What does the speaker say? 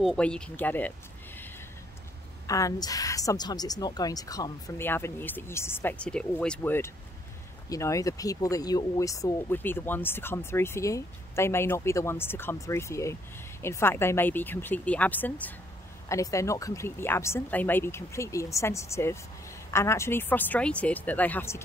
Where you can get it. And sometimes it's not going to come from the avenues that you suspected it always would. You know, the people that you always thought would be the ones to come through for you, they may not be the ones to come through for you. In fact, they may be completely absent. And if they're not completely absent, they may be completely insensitive and actually frustrated that they have to